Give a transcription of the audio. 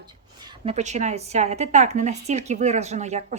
Не починають сяяти. Так, не настільки виражено, як ось.